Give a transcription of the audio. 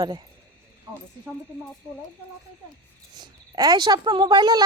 এই স্বপ্ন মোবাইলে।